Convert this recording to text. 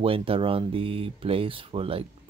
Went around the place for like